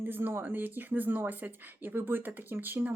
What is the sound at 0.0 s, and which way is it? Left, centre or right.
Speech, right.